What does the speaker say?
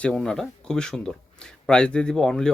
ওড়নাটা খুবই সুন্দর। প্রাইস দিয়ে দিব অনলি।